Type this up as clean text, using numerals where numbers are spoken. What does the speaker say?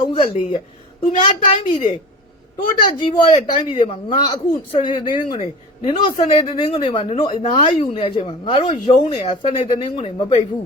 34ရက်။သူများတိုင်းပြည်တွေတိုးတက်ကြီးပွားတဲ့တိုင်းပြည်တွေမှာငါအခုစနေတနင်္ဂနွေနင်တို့စနေတနင်္ဂနွေမှာနင်တို့အနားယူနေတဲ့အချိန်မှာငါတို့ရုံးနေတာစနေတနင်္ဂနွေမပိတ်ဘူး။